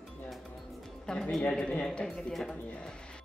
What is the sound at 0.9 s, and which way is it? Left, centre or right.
Music, centre.